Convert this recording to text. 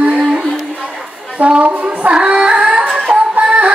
សូមសាធុកា